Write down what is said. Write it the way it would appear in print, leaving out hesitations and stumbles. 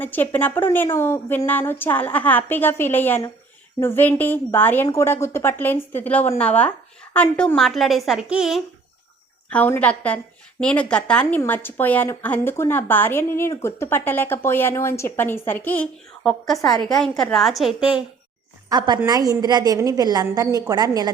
చెప్పినప్పుడు నేను విన్నాను, చాలా హ్యాపీగా ఫీల్ అయ్యాను. నువ్వేంటి భార్యను కూడా గుర్తుపట్టలేని స్థితిలో ఉన్నావా అంటూ మాట్లాడేసరికి, అవును డాక్టర్, నేను గతాన్ని మర్చిపోయాను, అందుకు నా భార్యని నేను గుర్తుపట్టలేకపోయాను అని చెప్పనేసరికి ఒక్కసారిగా ఇంకా రాజ్ అయితే అపర్ణ, ఇందిరాదేవిని వీళ్ళందరినీ కూడా.